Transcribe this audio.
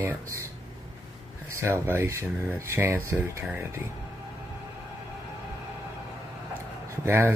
Chance at salvation and a chance at eternity. So guys,